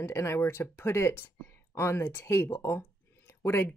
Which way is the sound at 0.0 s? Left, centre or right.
Left.